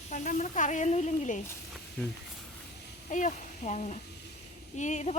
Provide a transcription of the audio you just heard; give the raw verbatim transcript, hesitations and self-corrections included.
പണ്ട് നമ്മൾ കറിയൊന്നും ഇല്ലെങ്കിലേ, അയ്യോ, ഞങ്ങ ഈ ഇത്.